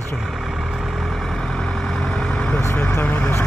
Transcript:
Da sve tamo.